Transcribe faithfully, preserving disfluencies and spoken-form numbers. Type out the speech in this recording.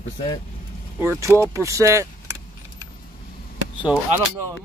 Percent. We're at twelve percent. So I don't know.